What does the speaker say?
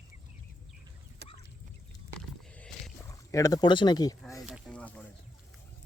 এটা তো পড়েছে নাকি? হ্যাঁ, এটা ট্যাংরা পড়েছে।